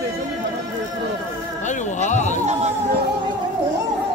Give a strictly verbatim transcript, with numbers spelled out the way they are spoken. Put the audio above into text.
빨리 와.